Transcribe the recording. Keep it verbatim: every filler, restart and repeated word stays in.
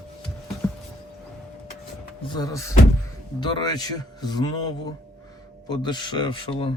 Зараз, до речі, знову подешевшало.